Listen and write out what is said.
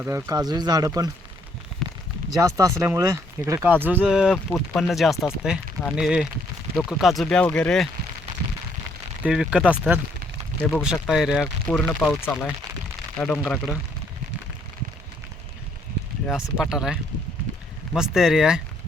आता काजूची झाडं पण जास्त असल्यामुळे इकडे काजूचं उत्पन्न जास्त असतंय आणि लोक काजू बिया वगैरे ते विकत असतात. हे बघू शकता, एरिया पूर्ण पाऊस चालू आहे त्या डोंगराकडं. हे असं पठार आहे, मस्त एरिया आहे.